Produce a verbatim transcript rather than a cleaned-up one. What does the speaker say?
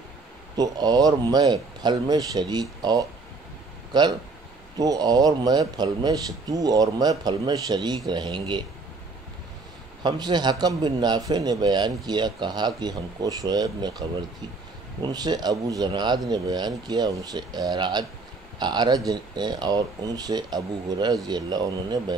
तो और मैं फल में शरीक और कर तो और मैं फल में तू और मैं फल में शरीक रहेंगे। हमसे हकम बिन नाफ़े ने बयान किया, कहा कि हमको शुऐब ने ख़बर दी, उनसे अबू ज़नाद ने बयान किया, उनसे एराज आरज ने और उनसे अबू हुरैरा रज़ी अल्लाह अन्हु ने बयान।